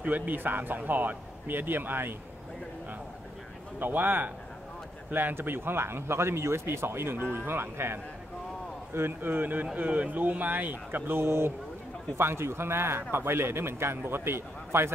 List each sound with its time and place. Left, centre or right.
0.0 s speech: right
3.8 s speech: right
9.3 s speech: right